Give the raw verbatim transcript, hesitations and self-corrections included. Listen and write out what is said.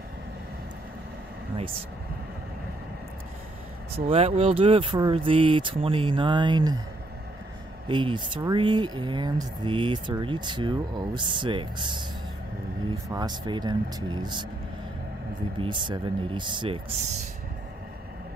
Nice. So that will do it for the twenty-nine eighty-three and the thirty-two oh six, the phosphate M Ts, the B seven eighty-six.